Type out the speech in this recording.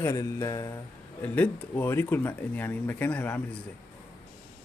ال LED واوريكم يعني المكان هيبقى عامل إزاي.